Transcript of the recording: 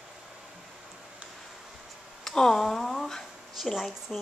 Aww, she likes me.